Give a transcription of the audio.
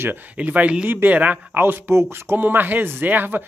Ele vai liberar aos poucos, como uma reserva.